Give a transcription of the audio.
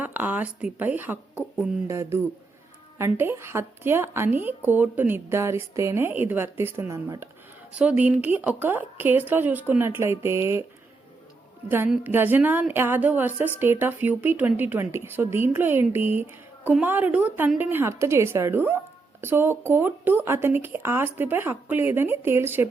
ఆస్తిపై హక్కు ఉండదు. అంటే హత్య అని కోర్టు నిర్ధారిస్తేనే ఇది వర్తిస్తుంది అనమాట. సో దీనికి ఒక కేసులో చూసుకున్నట్లయితే Gajanan Yadav versus state of UP 2020. So దీంట్లో ఏంటి, కుమారుడు తండ్రిని హత్య చేశాడు. సో కోర్టు అతనికి ఆస్తిపై హక్కు లేదని తేల్చి.